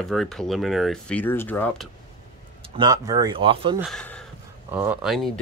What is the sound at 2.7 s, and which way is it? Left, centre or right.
Speech, centre.